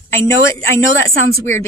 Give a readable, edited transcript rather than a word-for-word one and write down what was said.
I know that sounds weird, but